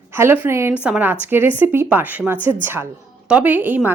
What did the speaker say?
Hello friends, আমার আজকের recipe পার্শে মাছের ঝাল। তবে এই